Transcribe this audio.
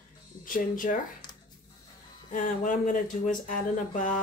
Ginger. And what I'm gonna do is add in about